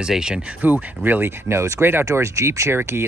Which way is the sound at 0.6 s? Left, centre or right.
Right.